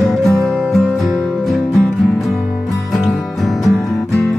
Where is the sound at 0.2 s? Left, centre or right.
Centre.